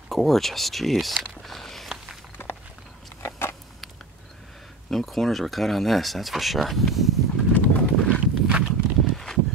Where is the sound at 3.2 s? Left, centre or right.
Left.